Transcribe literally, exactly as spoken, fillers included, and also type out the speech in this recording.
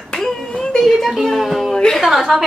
อืมดีจังเลย แต่เราชอบ